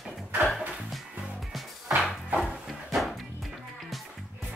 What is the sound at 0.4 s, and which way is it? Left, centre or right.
Music, centre.